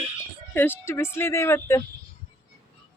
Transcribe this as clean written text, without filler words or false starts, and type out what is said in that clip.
ಎಷ್ಟು ಬಿಸಿಲಿದೆ ಇವತ್ತು.